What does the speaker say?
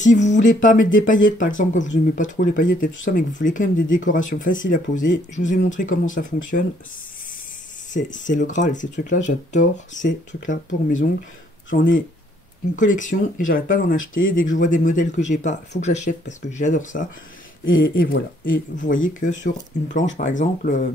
Si vous voulez pas mettre des paillettes, par exemple, que vous n'aimez pas trop les paillettes et tout ça, mais que vous voulez quand même des décorations faciles à poser, je vous ai montré comment ça fonctionne. C'est le Graal, ces trucs-là. J'adore ces trucs-là pour mes ongles. J'en ai une collection et j'arrête pas d'en acheter. Dès que je vois des modèles que j'ai pas, faut que j'achète parce que j'adore ça. Et voilà. Et vous voyez que sur une planche, par exemple,